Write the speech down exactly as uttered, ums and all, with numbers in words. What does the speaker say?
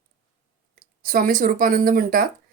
स्वामी स्वरूपानंद म्हणतात.